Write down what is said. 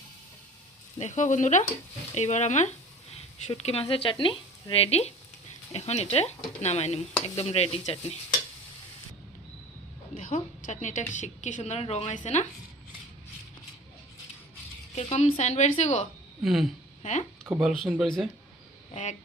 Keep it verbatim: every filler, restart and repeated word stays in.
দেখো বন্ধুরা, এইবার আমার শুটকি মাছের চাটনি রেডি। এখন এটা নামাই নেব, একদম রেডি চাটনি। দেখো চাটনিটা কি সুন্দর রং আইছে না, কিরকম স্যান্ড বেড়েছে গো। হুম। হ্যাঁ, খুব ভালো সেন্ট বাড়িছে। এক।